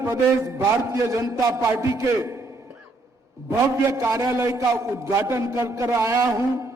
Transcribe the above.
प्रदेश Bharatiya Janata party के भव्य कार्यालय का उद्घाटन कर कर आया हूं।